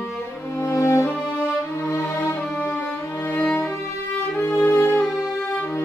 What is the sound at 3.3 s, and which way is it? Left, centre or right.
Music, left.